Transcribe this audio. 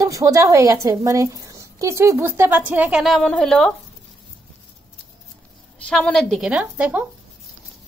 সোজা হয়ে গেছে, মানে কিছুই বুঝতে পারছি না কেন এমন হলো। সামনের দিকে না, দেখো।